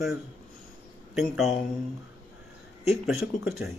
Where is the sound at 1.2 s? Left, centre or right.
Centre.